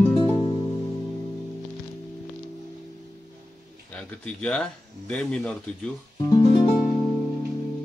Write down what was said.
Yang ketiga D minor 7.